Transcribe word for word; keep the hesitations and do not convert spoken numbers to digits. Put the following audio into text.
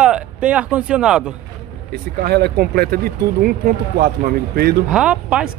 Tem ar-condicionado. Esse carro ela é completa de tudo, um ponto quatro, meu amigo Pedro. Rapaz,